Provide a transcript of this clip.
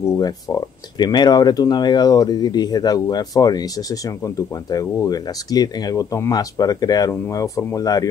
Google Forms. Primero abre tu navegador y dirígete a Google Forms. Inicia sesión con tu cuenta de Google. Haz clic en el botón más para crear un nuevo formulario.